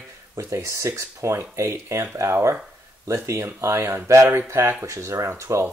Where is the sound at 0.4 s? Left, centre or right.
Right.